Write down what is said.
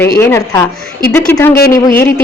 ಏನರ್ಥ? ಇದ್ದಕ್ಕಿದ್ದಂಗೆ ನೀವು ಈ ರೀತಿ.